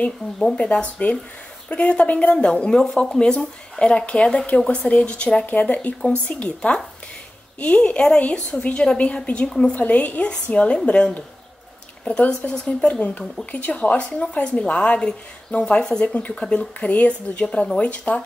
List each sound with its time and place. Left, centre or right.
0.4 s speech: centre
0.7 s a woman's voice: left
5.5 s a woman's voice: left
9.5 s speech: centre
9.8 s a woman's voice: left
12.0 s speech: centre
13.5 s a woman's voice: left
16.2 s a woman's voice: left